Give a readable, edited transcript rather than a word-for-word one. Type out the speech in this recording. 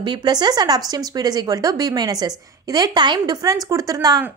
B plus S and upstream speed is equal to B minus S. இதே time difference கொடுத்துருந்தாங்க.